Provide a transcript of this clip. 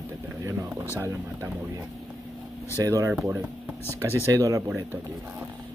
Pero yo no, con sal la matamos bien. $6 por, casi $6 por esto aquí.